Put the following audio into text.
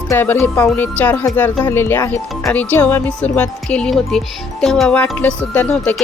Subscriber हे 3,750 झालेले आहेत आणि जेव्हा मी सुरुवात केली होती तेव्हा वाटलं सुद्धा नव्हतं की.